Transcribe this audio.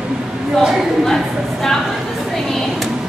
So let's stop with the singing.